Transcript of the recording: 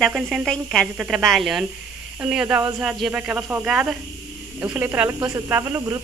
Sabe quando você não tá em casa, tá trabalhando. Eu não ia dar ousadia pra aquela folgada. Eu falei pra ela que você tava no grupo.